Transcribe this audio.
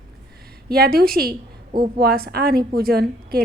या दिवशी उपवास आणि पूजन केले.